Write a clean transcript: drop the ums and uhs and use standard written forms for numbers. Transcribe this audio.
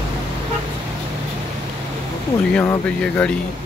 और यहाँ पे ये गाड़ी।